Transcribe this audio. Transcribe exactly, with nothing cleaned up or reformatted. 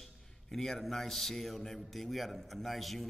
And he had a nice cell and everything. We had a, a nice unit.